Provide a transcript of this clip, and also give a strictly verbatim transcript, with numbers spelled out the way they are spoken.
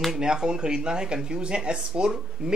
एक नया फ़ोन खरीदना है, कंफ्यूज है एस फोर।